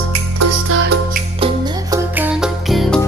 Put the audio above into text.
To stars, they're never gonna give.